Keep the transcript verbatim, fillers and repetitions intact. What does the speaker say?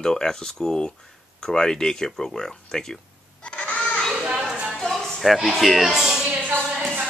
After School Karate Daycare Program. Thank you. Happy kids.